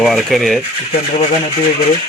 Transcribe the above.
वारकरी आहेत. चंद्रभागा नदी वगैरे.